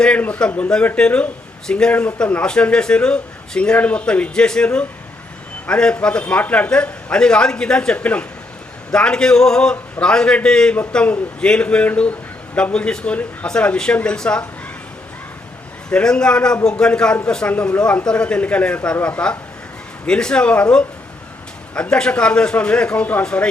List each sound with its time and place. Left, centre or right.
0.0 s speech: centre
15.9 s speech: centre